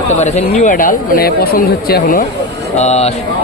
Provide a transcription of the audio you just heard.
বুঝতে পারছেন, new adult, মানে পছন্দ হচ্ছে এখনো।